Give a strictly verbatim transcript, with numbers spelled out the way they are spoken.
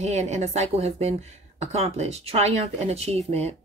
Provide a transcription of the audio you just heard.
Hand, and a cycle has been accomplished. Triumph and achievement.